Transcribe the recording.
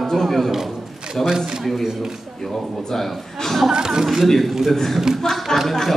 终于没有小白。小白自己留言说有我在哦，我只是脸涂成这样，在那边跳。